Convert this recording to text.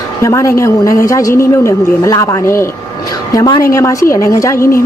မြန်မာနိုင်ငံကိုနိုင်ငံခြားရင်းနှီးမြှုပ်နှံမှုတွေမလာပါနဲ့။မြန်မာနိုင်ငံမှာရှိတဲ့နိုင်ငံခြားရင်းနှီး